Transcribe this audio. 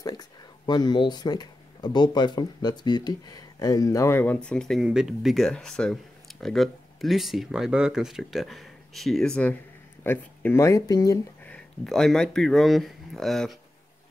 Snakes, one mole snake, a ball python, that's beauty, and now I want something a bit bigger, so I got Lucy, my boa constrictor. She is in my opinion, I might be wrong,